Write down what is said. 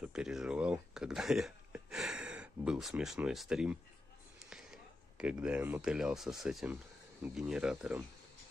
Переживал, когда я был смешной стрим, когда я мотылялся с этим генератором.